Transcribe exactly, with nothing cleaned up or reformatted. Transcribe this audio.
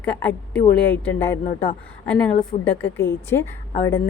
ഒക്കെ അടിപൊളിയായിട്ടുണ്ടായിരുന്നു കേട്ടോ. അങ്ങനെ ഞങ്ങൾ ഫുഡൊക്കെ കഴിച്ച് അവിടെ നിന്ന്.